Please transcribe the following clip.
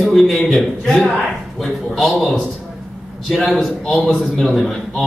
What we named him. Jedi. Wait for it. Almost. Jedi was almost his middle name. I